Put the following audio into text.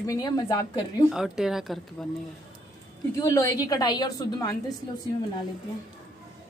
भी नहीं है, मजाक कर रही हूँ। और टेढ़ा करके बनेगा। क्योंकि वो लोहे की कढ़ाई और शुद्ध मानते, इसलिए उसी में बना लेती हूँ।